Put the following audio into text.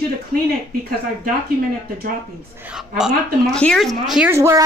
You to clean it because I've documented the droppings. I want the Here's where